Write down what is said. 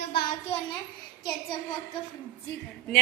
ബാക്കി വന്ന കെച്ചപ്പൊക്കെ ഫ്രിഡ്ജിൽ.